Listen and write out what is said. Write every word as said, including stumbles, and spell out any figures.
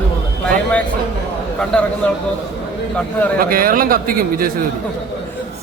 Climax കണ്ടിറങ്ങുന്നവർക്ക് കണ്ണ് അപ്പൊ കേരളം കത്തിക്കും വിജയ് സേതുപതി.